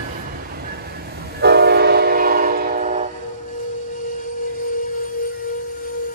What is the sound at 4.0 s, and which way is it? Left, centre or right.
Music, left.